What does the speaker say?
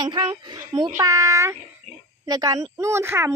ทั้งหมูป่า แล้วก็นู่นค่ะ